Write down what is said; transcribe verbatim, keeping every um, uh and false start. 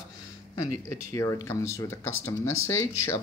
And it, here it comes with a custom message.